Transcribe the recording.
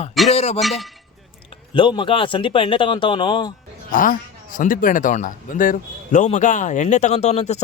ಇರೋ ಇರೋ, ಬಂದೆ. ಲೋ ಮಗ, ಸಂದೀಪ ಎಣ್ಣೆ ತಗೊಂತವನು. ಹಾ, ಸಂದೀಪ್ ಎಣ್ಣೆ ತಗೊಂಡ, ಬಂದೇ ಇರು. ಲೋ ಮಗ, ಎಣ್ಣೆ ತಗೊಂತವನಂತೆ.